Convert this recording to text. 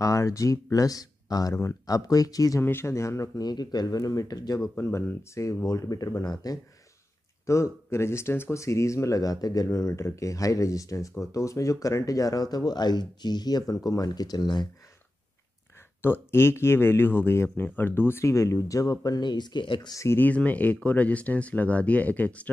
Rg plus R1। आपको एक चीज़ हमेशा ध्यान रखनी है कि गैल्वेनोमीटर जब अपन से वोल्ट मीटर बनाते हैं तो रेजिस्टेंस को सीरीज़ में लगाते हैं गैल्वेनोमीटर के हाई रेजिस्टेंस को, तो उसमें जो करंट जा रहा होता है वो IG ही अपन को मान के चलना है। तो एक ये वैल्यू हो गई अपने, और दूसरी वैल्यू जब अपन ने इसके एक सीरीज़ में एक और रेजिस्टेंस लगा दिया, एक एक्स्ट्रा।